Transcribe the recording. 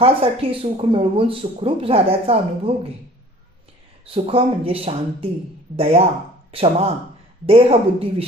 सुखासाठी सुख मिळवून सुखरूप झाल्याचा अनुभव घे. सुख म्हणजे शांती, दया, क्षमा, देहबुद्धी.